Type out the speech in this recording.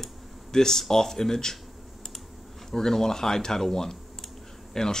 This off image. We're going to want to hide title 1. And I'll